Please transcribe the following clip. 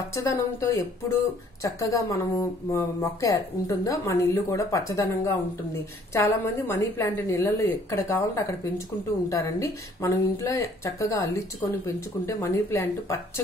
పచ్చదనంతో ఎప్పుడు చక్కగా మనము మొక్క ఉంటుందో మన ఇల్లు కూడా పచ్చదనంగా ఉంటుంది. చాలా మంది మనీ ప్లాంట్ ఇళ్లలో ఎక్కడ కావాలంటే అక్కడ పెంచుకుంటూ ఉంటారండి. మనం ఇంట్లో చక్కగా అల్లించుకొని పెంచుకుంటే మనీ ప్లాంట్ పచ్చ.